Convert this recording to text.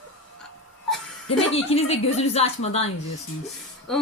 Demek ki ikiniz de gözünüzü açmadan yüzüyorsunuz.